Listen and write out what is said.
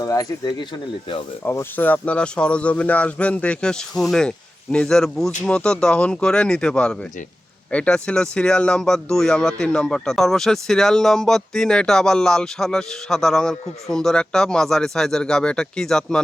আসি দেখে শুনে নিতে হবে। অবশ্যই আপনারা সরজমিনে আসবেন, দেখে শুনে নিজের বুঝ মতো দহন করে নিতে পারবে। জি। এটা ছিল সিরিয়াল নাম্বার 2। আমরা 3 নম্বরটা, সর্বশেষ সিরিয়াল নাম্বার 3, এটা আবার লাল সাদা সাদা রঙের খুব সুন্দর একটা মাঝারি সাইজের গাবে। এটা কি জাতমান?